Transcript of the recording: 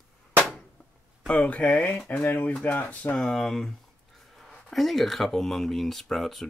Okay, and then we've got some, I think a couple mung bean sprouts would